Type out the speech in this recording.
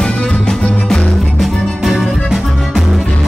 (no speech)